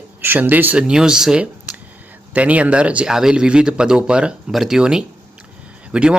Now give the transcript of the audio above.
સંદેશ ન્યૂઝ છે તેની અંદર જે આવેલ વિવિધ પદો પર ભરતીઓની વિડીયોમાં.